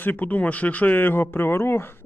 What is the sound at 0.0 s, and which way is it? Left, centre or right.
Speech, left.